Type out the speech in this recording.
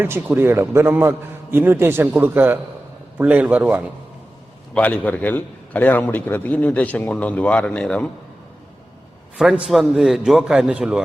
மகிழ்ச்சிக்குரிய இடம். இப்போ நம்ம இன்விடேஷன் கொடுக்க பிள்ளைகள் வருவாங்க, வாலிபர்கள் கல்யாணம் முடிக்கிறதுக்கு இன்விடேஷன் கொண்டு வந்து வார நேரம் ஃப்ரெண்ட்ஸ் வந்து ஜோக்கா என்ன சொல்லுவாங்க?